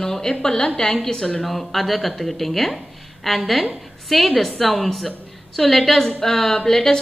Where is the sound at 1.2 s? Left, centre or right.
Centre.